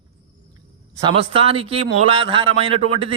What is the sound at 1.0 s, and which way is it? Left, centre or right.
A man's voice, centre.